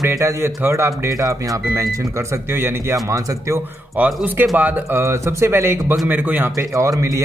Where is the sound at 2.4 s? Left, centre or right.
Right.